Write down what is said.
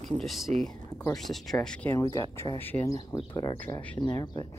You can just see, of course, this trash can, we got trash in. We put our trash in there, but